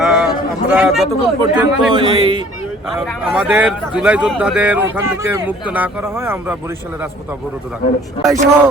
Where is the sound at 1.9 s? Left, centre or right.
Centre.